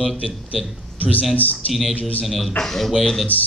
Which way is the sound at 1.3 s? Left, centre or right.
Left.